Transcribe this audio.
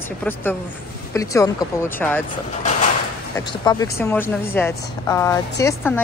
Просто плетенка получается. Так что в Пабликсе можно взять. Тесто на